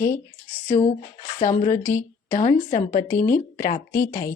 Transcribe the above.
સુખ, સમૃદ્ધિ, ધન સંપત્તિની પ્રાપ્તિ થાય.